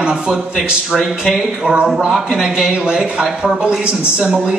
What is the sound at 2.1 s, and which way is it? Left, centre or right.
Speech, centre.